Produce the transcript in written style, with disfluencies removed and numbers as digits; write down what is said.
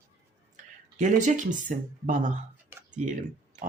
Gelecek misin bana diyelim.